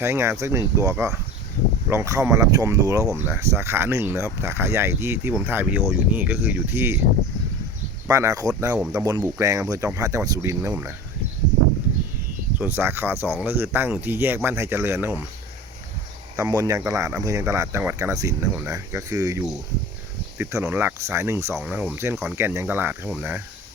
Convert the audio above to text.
ช้งานสักหนึ่งตัวก็ ลองเข้ามารับชมดูแล้วผมนะสาขาหนึ่งนะครับ สาขาใหญ่ที่ผมถ่ายวิดีโออยู่นี่ก็คืออยู่ที่ บ้านอาคตนะครับผมตำบลบุแกลงอำเภอจอมพระจังหวัดสุรินทร์นะผมนะ ส่วนสาขา2ก็คือตั้งอยู่ที่แยกบ้านไทยเจริญนะผม ตำบลยางตลาดอำเภอยางตลาดจังหวัดกาฬสินธุ์นะผมนะก็คืออยู่ ติดถนนหลักสาย12นะครับผมเส้นขอนแก่นยางตลาดครับผมนะ